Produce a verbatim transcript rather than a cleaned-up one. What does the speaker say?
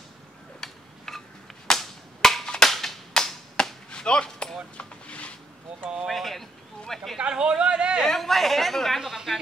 โดน โหก่อน ไม่เห็นกูไม่เห็น กรรมการโหด้วยดิ กูไม่เห็น การบอกกรรมการ